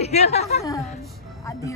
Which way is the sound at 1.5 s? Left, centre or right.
Centre.